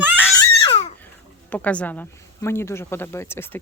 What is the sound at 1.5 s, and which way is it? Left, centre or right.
Speech, centre.